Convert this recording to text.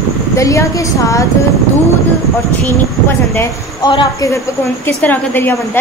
दलिया के साथ दूध और चीनी पसंद है। और आपके घर पे कौन किस तरह का दलिया बनता है?